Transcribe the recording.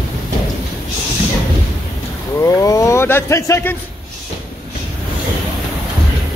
Oh, that's 10 seconds.